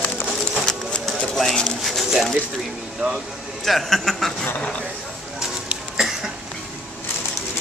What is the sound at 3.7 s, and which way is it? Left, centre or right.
Speech, centre.